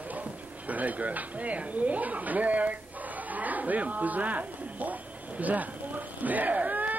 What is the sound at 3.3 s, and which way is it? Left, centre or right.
Livestock, right.